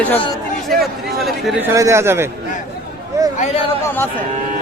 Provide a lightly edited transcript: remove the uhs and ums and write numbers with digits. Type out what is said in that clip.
30 হলে দেওয়া যাবে। কম আছে।